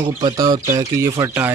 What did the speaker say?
को पता होता है कि ये फर्टाइल।